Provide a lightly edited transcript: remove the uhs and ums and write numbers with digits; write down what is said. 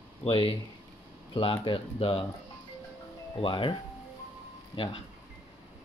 We plug the wire. Yeah.